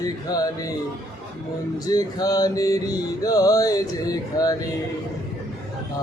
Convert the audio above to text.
যেখানে মন যেখানে হৃদয় যেখানে।